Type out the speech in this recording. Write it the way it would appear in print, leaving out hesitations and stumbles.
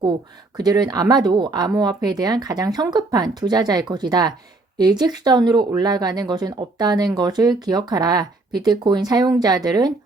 그들은 아마도 암호화폐에 대한 가장 성급한 투자자일 것이다. 일직선으로 올라가는 것은 없다는 것을 기억하라. 비트코인 사용자들은